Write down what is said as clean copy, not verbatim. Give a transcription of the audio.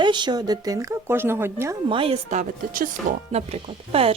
Що дитинка кожного дня має ставити число, наприклад,